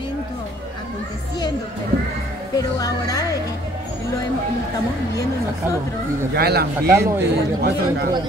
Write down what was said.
Aconteciendo, pero ahora lo estamos viviendo nosotros. Ya el ambiente.